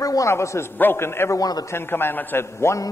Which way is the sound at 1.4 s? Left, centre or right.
Left.